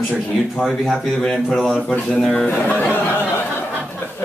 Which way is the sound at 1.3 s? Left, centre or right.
Centre.